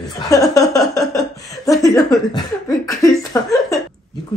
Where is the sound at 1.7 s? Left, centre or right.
Centre.